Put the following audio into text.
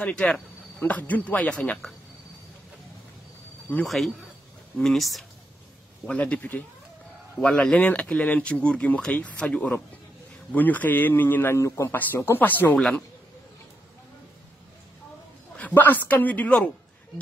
Sanitaire ndax jumtuwaay ya fa ñàkk. Ñu xëy ministre wala député wala leneen ak leneen ci nguur gi mu xëy faju Europe. Bu ñu xëyee nit ñi naan ñu compassion. Compassion wu lan? Ba askan wi di loru.